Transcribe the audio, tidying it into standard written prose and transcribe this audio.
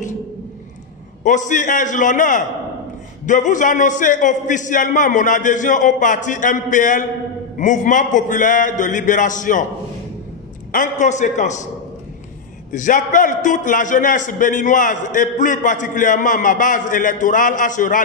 Aussi ai-je l'honneur de vous annoncer officiellement mon adhésion au parti MPL, Mouvement Populaire de Libération. En conséquence, j'appelle toute la jeunesse béninoise et plus particulièrement ma base électorale à se rallier.